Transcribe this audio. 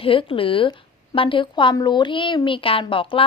ทึกหรือบันทึกความรู้ที่มีการบอกเล่า